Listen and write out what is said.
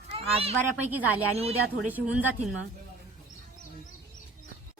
आज बऱ्यापैकी झाले आणि उद्या थोडेसे होऊन जातील मग.